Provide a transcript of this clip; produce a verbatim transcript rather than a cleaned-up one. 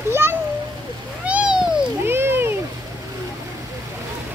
Yay! Yay!